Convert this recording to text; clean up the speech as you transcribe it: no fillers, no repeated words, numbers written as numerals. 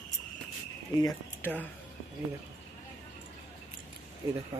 এই একটা, এই দেখো, এই দেখো।